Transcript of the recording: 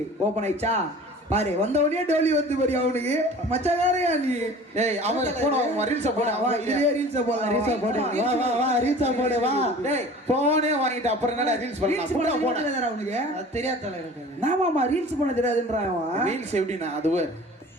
Open ஆயிடுச்சா பாரு. வந்த உடனே டோலி வந்து பாரு அவனுக்கு. மச்சக்காரையா நீ? டேய், அவன் போன ரீல்ஸ் போட. வா, இதுலயே ரீல்ஸ் போடலாம். ரீல்ஸா போடு, வா வா வா, ரீல்ஸா போடு வா. டேய், போனே வாங்கிட்டு அப்புறம் என்னடா ரீல்ஸ் பண்ணலாம்? ரீல்ஸ் பண்ண போன. தெரியாதாடா அவனுக்கு? அது தெரியாது தல எனக்கு. நான் மாமா ரீல்ஸ் பண்ண தெரியாதுன்றான் அவன். ரீல்ஸ் எப்படின்னா அதுவே.